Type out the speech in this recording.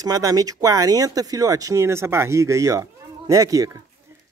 Aproximadamente 40 filhotinhos nessa barriga aí, ó. Né, Kika?